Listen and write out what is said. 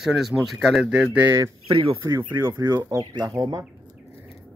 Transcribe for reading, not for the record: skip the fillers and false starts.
Musicales desde frío, frío, frío, frío, Oklahoma.